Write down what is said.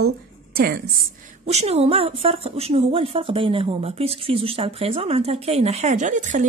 Tense. وشنو هو الفرق بينهما؟ Puisque في زوج تاع ال présent، معناتها كاينه حاجة اللي تخلي.